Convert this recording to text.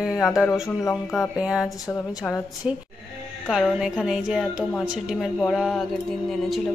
আদা রসুন লঙ্কা পেঁয়াজ এসব আমি ছাড়াচ্ছি, কারণ এখানে এই যে এত মাছের ডিমের বড়া আগের দিন এনেছিল।